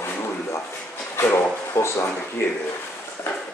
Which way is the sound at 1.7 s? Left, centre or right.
Left.